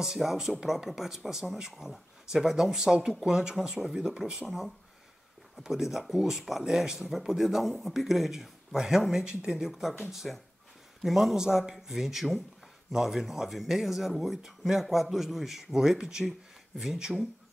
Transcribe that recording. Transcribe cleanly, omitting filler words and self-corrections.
A sua própria participação na escola. Você vai dar um salto quântico na sua vida profissional. Vai poder dar curso, palestra, vai poder dar um upgrade. Vai realmente entender o que está acontecendo. Me manda um zap, 21 99608 6422. Vou repetir, 21.